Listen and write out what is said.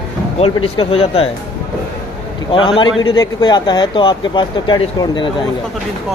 Call पे discuss हो जाता है। ठीक। और हमारी वीडियो देख के कोई आता है तो आपके पास तो क्या डिस्काउंट देना चाहेंगे? तो डिस्काउंट।